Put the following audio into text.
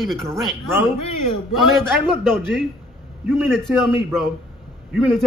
Even correct, bro. Real, bro. Hey, look though, G. You mean to tell me, bro? You mean to tell